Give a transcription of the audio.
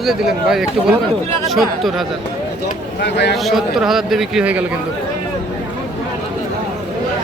দিলেন ভাই, একটু বলবেন? 70,000, 70,000 দিয়ে বিক্রি হয়ে গেল কিন্তু।